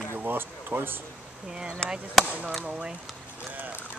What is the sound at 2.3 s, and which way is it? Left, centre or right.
Speech, right.